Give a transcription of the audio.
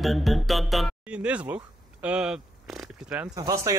In deze vlog, ik heb getraind. Vastleggen.